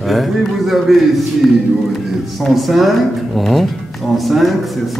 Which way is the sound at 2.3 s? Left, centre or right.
Centre.